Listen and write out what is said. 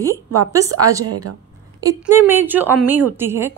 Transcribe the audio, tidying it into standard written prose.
ही वापस आ जाएगा। इतने में जो अम्मी होती है।